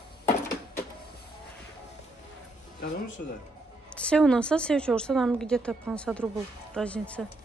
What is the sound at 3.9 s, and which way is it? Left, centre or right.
Speech, centre.